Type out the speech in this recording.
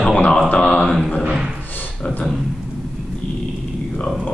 하고 나왔다는 그런 어떤.